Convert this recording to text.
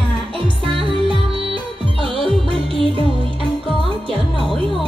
Em xa lắm, ở bên kia đồi anh có chở nổi không?